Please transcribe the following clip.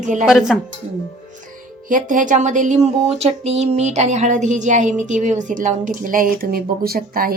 परत सांग. ह्याच्यामध्ये लिंबू, चटणी, मीठ आणि हळद हे जे आहे मी ते व्यवस्थित लावून घेतलेलं आहे. तुम्ही बघू शकता. हे.